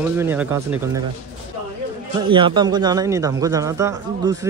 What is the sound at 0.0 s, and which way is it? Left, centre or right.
Speech, centre.